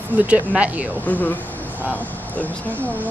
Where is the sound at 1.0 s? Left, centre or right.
Left.